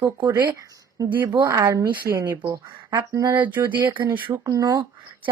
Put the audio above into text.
করে দিব আর মিশিয়ে নিব। আপনারা যদি এখানে শুকনো